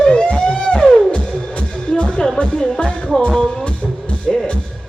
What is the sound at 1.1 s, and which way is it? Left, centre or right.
Music, left.